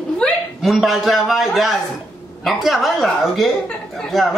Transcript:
Wi. Moun pa al travay, guys. M ap travay la, ok? M ap travay.